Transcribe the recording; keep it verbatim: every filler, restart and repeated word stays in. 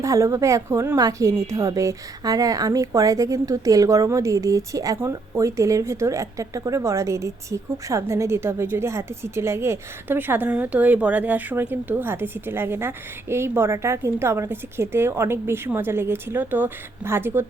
ভালোভাবে এখন মাখিয়ে নিতে হবে। আর আমি কড়াইতে কিন্তু তেল গরমও দিয়ে দিয়েছি। এখন ওই তেলের ভেতর একটা একটা করে বড়া দিয়ে দিচ্ছি। খুব সাবধানে দিতে হবে, যদি হাতে ছিটে লাগে। তবে সাধারণত এই বড়া দেওয়ার সময় কিন্তু হাতে ছিটে লাগে না। এই বড়াটা কিন্তু আমার কাছে খেতে অনেক বেশি মজা লেগেছিলো। তো ভাজি করতে।